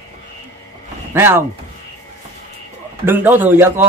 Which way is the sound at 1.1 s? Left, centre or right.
Centre.